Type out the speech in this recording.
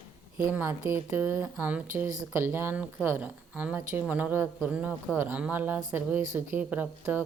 हे माते, तू आमचे कल्याण कर, आमचे मनोरथ पूर्ण कर, आम्हाला सर्व सुखे प्राप्त.